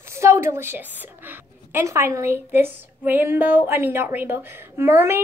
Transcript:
So delicious. And finally, this rainbow, I mean not rainbow, mermaid.